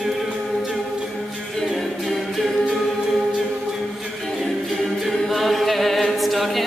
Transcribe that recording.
My head stuck in.